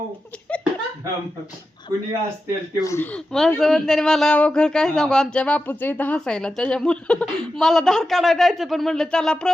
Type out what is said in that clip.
कुणी असतील तेवढी. माणसं म्हणते मला अवघड काय सांगू, आमच्या बापूचं इथं हसायला, त्याच्यामुळं मला धार काढायला जायचं, पण म्हणलं चला.